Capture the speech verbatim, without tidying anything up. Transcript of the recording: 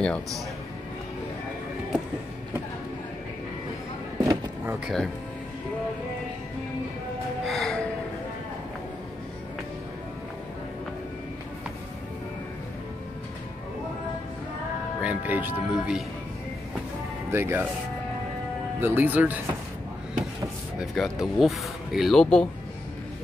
Else. Okay. Rampage the movie. They got the lizard. They've got the wolf, a lobo.